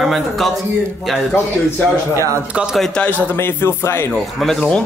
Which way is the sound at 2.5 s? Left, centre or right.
Centre.